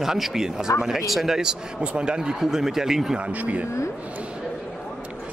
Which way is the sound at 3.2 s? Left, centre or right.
Right.